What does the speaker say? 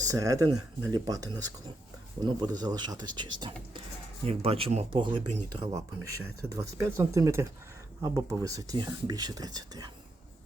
Зсередини наліпати на скло, воно буде залишатись чисте. Як бачимо, по глибині трава поміщається 25 см або по висоті більше 30.